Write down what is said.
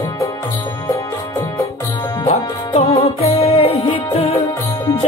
भक्तों के हित।